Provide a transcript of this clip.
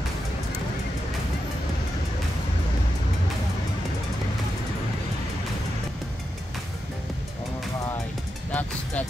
Alright, that's the